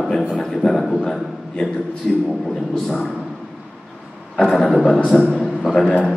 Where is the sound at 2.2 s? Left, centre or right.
Centre.